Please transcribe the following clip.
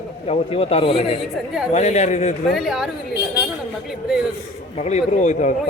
ಯಾವತ್ತು? ಇವತ್ತು 6:30ಗೆ? ಈಗ ಸಂಜೆ 6. ಮನೇಲಿ ಯಾರು ಇದ್ರು? ಮನೇಲಿ ಯಾರೂ ಇರಲಿಲ್ಲ. ನಾನು ನನ್ನ ಮಗಳು ಇಬ್ಬರೇ ಇರೋದು. ಮಗಳು ಇಬ್ಬರು ಹೋಯ್ತು.